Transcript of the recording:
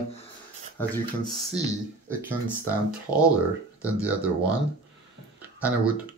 As you can see, it can stand taller than the other one, and it would